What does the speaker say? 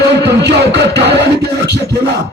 तुमची अवकात काय आणि ते लक्ष ठेवा.